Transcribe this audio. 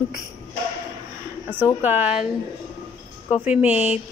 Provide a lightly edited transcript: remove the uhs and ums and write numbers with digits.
Asukal, Coffee Mate.